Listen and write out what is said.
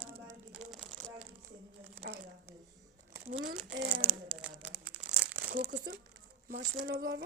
Haber geliyor, çocuklar gibi seviniyorsun, ferahlıyorsun. Bunun Haberle beraber. kokusu marshmallowlar var.